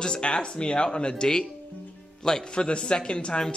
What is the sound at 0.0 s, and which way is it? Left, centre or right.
Speech, left.